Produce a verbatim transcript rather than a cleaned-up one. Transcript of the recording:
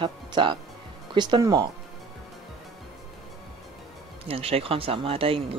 ครับจากคริสตัลหมอก ยังใช้ความสามารถได้อีกหนึ่ง